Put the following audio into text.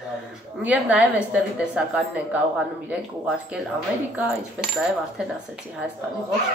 Եվ նաև այստեղի տեսականին են կարողանում իրենք ուղարկել Ամերիկա, ինչպես նաև արդեն ասեցի Հայաստանի ողջ։